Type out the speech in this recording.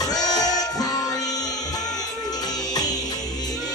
Break free.